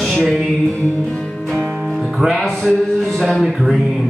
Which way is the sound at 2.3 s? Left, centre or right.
Centre.